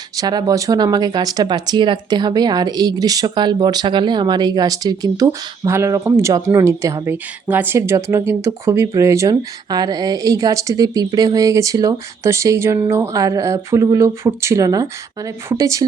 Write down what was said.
সারা বছর আমাকে গাছটা বাঁচিয়ে রাখতে হবে, আর এই গ্রীষ্মকাল বর্ষাকালে আমার এই গাছটির কিন্তু ভালো রকম যত্ন নিতে হবে। গাছের যত্ন কিন্তু খুবই প্রয়োজন। আর এই গাছটিতে পিঁপড়ে হয়ে গেছিলো, তো সেই জন্য আর ফুলগুলো ফুটছিল না, মানে ফুটেছিল।